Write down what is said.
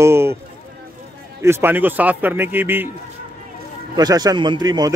तो इस पानी को साफ करने की भी प्रशासन मंत्री महोदय।